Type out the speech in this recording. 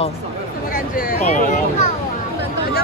什么感觉？抱娃娃。